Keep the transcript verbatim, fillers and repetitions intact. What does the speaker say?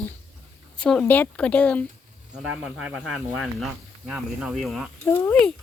สูตรเด็ดกว่าเดิม น้องดำบอลไพ่ประธานเมื่อวานนี่เนาะงามหรือเนาะวิวเนาะ อุ้ย